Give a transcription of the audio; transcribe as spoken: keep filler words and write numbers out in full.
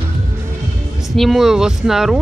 Сниму его снаружи.